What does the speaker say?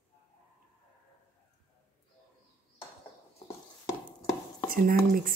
ಚೆನ್ನಾಗಿ ಮಿಕ್ಸ್.